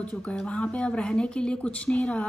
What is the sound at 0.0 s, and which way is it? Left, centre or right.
Speech, centre.